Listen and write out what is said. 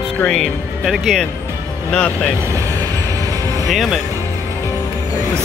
Screen. And again, nothing. Damn it. The